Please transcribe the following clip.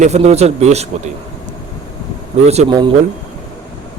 11th রয়েছে বৃহস্পতি, রয়েছে মঙ্গল।